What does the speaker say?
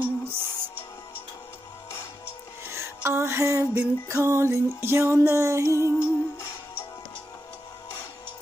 I have been calling your name.